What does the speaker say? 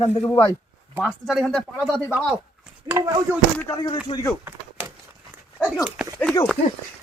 এখান থেকে বুবাই বাঁচতে চাইলে এখান থেকে পালা তাড়াতাড়ি, দাঁড়াও। ওই যে, ওই যে, ওই যে, দাঁড়িয়ে রয়েছে, ওইদিকেও, এদিকেও, এদিকেও।